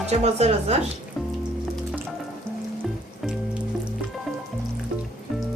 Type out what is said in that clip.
Azar azar.